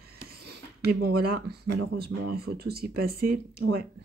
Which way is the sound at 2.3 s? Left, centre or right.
Right.